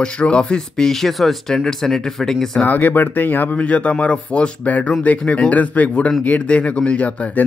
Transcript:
Washroom काफी spacious और standard sanitary fitting के साथ। आगे बढ़ते हैं, यहाँ पे मिल जाता है हमारा फर्स्ट बेडरूम देखने को। एंट्रेंस पे एक वुडन गेट देखने को मिल जाता है।